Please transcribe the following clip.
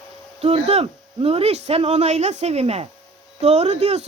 Durdum. Nuriş sen onayla Sevim'e. Doğru diyorsun.